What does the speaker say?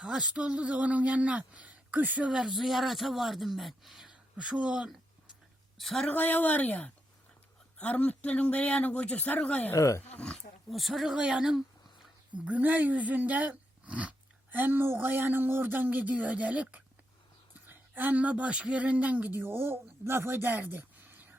Hasta oldu da onun yanına üç sefer ziyarete vardım ben. Şu Sarıkaya var ya, Armutlu'nun beyanı koca Sarıkaya. Evet. O Sarıkaya'nın güney yüzünde hem o kayanın oradan gidiyor delik, ama başka yerinden gidiyor. O laf ederdi.